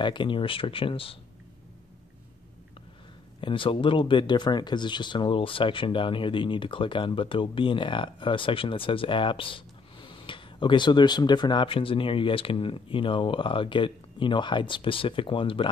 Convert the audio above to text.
Any restrictions. And it's a little bit different because it's just in a little section down here that you need to click on, but there'll be a section that says apps. Okay, so there's some different options in here. You guys can, you know, get, you know, hide specific ones, but